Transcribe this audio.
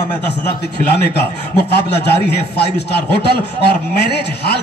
मैं 10,000 के खिलाने का मुकाबला जारी है। 5 स्टार होटल और मैरिज हॉल।